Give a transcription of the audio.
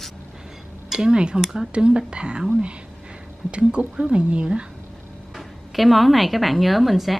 Chén này không có trứng bách thảo nè, trứng cút rất là nhiều đó. Cái món này các bạn nhớ mình sẽ